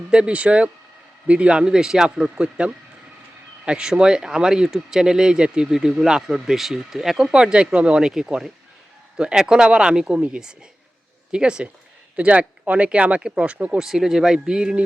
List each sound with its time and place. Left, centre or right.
0.1 s speech: centre
2.3 s speech: centre